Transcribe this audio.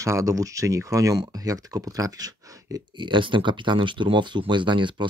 Dowódczyni. Chronią jak tylko potrafisz. Jestem kapitanem szturmowców, moje zdanie jest proste.